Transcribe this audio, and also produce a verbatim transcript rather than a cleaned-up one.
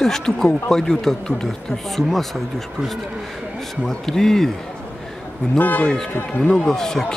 Эта штука упадет оттуда, ты с ума сойдешь просто. Смотри, много их тут, много всяких.